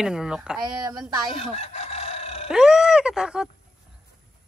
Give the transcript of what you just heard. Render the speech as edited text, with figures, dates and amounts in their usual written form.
Nanunuka. Ay na naman tayo. Ah, katakot.